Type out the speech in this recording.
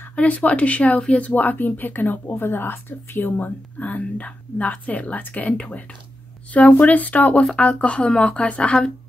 I just wanted to share with you what I've been picking up over the last few months, and that's it. Let's get into it. So I'm going to start with alcohol markers. I have